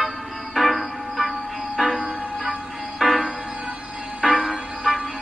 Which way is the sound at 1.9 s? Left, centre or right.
Centre.